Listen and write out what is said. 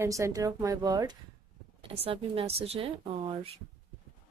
And center of my world, ऐसा भी message है। और।